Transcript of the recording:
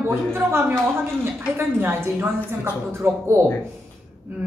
뭐 힘들어가며 하겠냐 이제 이런 생각도 그쵸. 들었고. 네.